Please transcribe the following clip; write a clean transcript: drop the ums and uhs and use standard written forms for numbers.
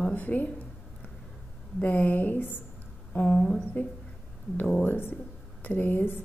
9, 10, 11, 12, 13.